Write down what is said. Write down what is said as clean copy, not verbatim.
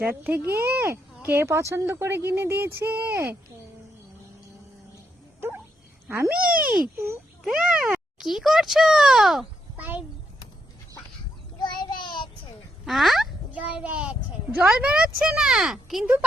বাজার থেকে কে পছন্দ করে কিনে দিয়েছে? আমি। কি করছো? জল বেরোচ্ছে না। কিন্তু।